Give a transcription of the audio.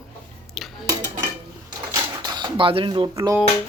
બાજરીનો રોટલો.